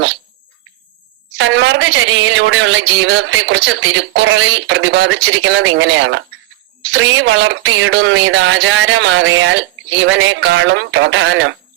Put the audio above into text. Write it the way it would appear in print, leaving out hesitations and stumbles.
സന്മാർഗചര്യയിലൂടെയുള്ള ജീവിതത്തെക്കുറിച്ച് തിരുക്കുറളിൽ പ്രതിപാദിച്ചിരിക്കുന്നത് ഇങ്ങനെയാണ്: സ്ത്രീ വളർത്തിയിടുന്നിതാചാരമാകയാൽ ജീവനേക്കാളും പ്രധാനം.